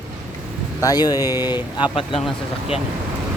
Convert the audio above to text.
Tayo eh, apat lang ng sasakyan.